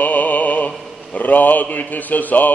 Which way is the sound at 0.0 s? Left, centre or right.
Left.